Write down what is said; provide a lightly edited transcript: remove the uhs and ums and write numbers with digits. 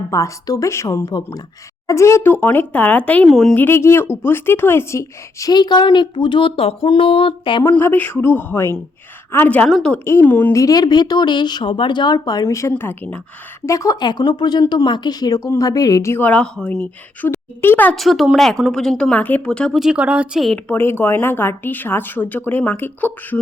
বাস্তবে সম্ভব না। যেহেতু অনেক তাড়াতাড়ি মন্দিরে গিয়ে উপস্থিত হয়েছি, সেই কারণে পুজো তখনও তেমনভাবে শুরু হয়নি। আর জানো তো, এই মন্দিরের ভেতরে সবার যাওয়ার পারমিশন থাকে না। দেখো, এখনও পর্যন্ত মাকে সেরকমভাবে রেডি করা হয়নি। শুধু দেখতেই পাচ্ছ তোমরা, এখনও পর্যন্ত মাকে পোছাপুছি করা হচ্ছে। এরপরে গয়না গাটি সাজসজ্জা করে মাকে খুব।